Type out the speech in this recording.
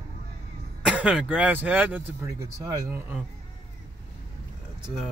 Grasshead, that's a pretty good size. I don't know. That's